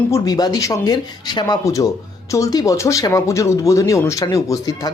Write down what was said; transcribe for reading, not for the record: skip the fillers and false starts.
বিবাদী সংঘের শ্যামা পুজো। চলতি বছর শ্যামা পুজোর উদ্বোধনী অনুষ্ঠানে উপস্থিত থাকবেন।